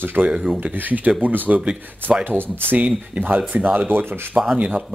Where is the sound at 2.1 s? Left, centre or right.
Centre.